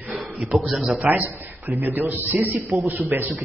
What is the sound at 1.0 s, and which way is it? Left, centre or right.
A man's voice, right.